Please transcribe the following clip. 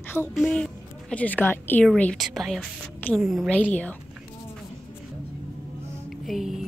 Help me. I just got ear raped by a fucking radio. Hey.